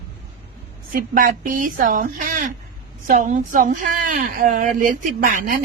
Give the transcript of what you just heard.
10 บาทปี25225เหรียญ10 บาทนะ